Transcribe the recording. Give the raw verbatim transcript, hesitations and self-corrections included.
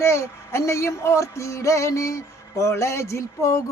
എന്നെയും ഓർത്തിടേനെ. കോളേജിൽ പോകും.